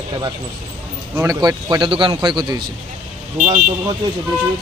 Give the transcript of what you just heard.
একটা বাস মারছে। মানে কয়টা দোকান ক্ষয়ক্ষতি হয়েছে? দোকান তো ক্ষতি হয়েছে বেশি।